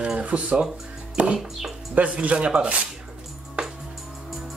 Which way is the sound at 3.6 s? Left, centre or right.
Right.